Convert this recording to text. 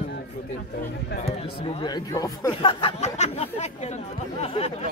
Ist nur mehr einkaufen.